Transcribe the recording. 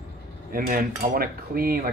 And then I want to clean, like